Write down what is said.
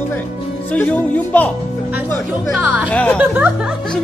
是拥抱。拥抱啊！哎，是。